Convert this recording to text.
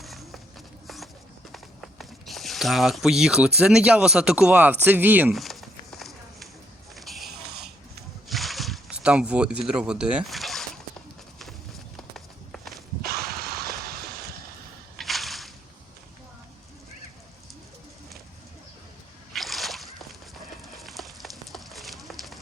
Так, поїхали. Це не я вас атакував, це він. Там відро води.